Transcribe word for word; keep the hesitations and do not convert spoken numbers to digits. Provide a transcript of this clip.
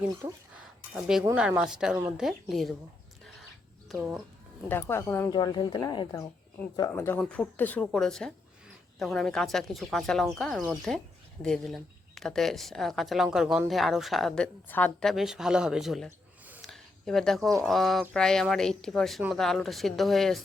কিন্তু বেগুন আর মাছটা ওর মধ্যে দিয়ে দেবো। তো দেখো এখন আমি জল ঢেলে দিলাম। এই দেখো যখন ফুটতে শুরু করেছে তখন আমি কাঁচা কিছু কাঁচা লঙ্কা এর মধ্যে দিয়ে দিলাম, তাতে কাঁচা লঙ্কার গন্ধে আরও স্বাদ স্বাদটা বেশ ভালো হবে ঝোলের। এবার দেখো প্রায় আমার এইট্টি পার্সেন্ট মতো আলুটা সিদ্ধ হয়ে এসছে।